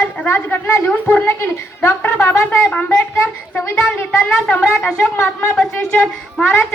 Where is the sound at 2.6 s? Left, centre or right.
Centre.